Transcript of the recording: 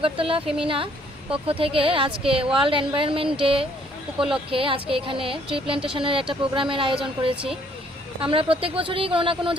আগরতলা ফেমিনা পক্ষ থেকে আজকে world environment day উপলক্ষে আজকে এখানে ট্রি প্ল্যান্টেশনের একটা প্রোগ্রামের আয়োজন করেছি। আমরা প্রত্যেক বছরই কোনো না কোনো।